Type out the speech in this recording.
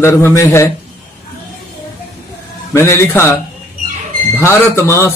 संदर्भ में है। मैंने लिखा, भारत मां।